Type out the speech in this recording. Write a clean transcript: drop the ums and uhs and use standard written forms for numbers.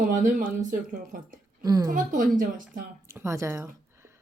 많으면 많을수록 좋을 것 같아. 토마토가 진짜 맛있다. 맞아요.